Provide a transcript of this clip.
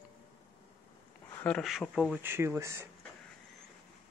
Хорошо получилось.